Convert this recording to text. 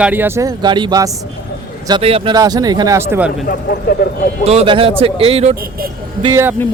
গাড়ি আসে, গাড়ি বাস যাতেই আপনারা আসেন এখানে আসতে পারবেন। তো দেখা যাচ্ছে এই রোড দিয়ে আপনি।